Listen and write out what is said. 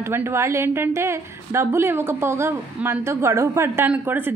అటువంటి వాళ్ళు ఏంటంటే డబ్బులు ఇవ్వకపోగా మనతో గొడవ పడటానికి కూడా.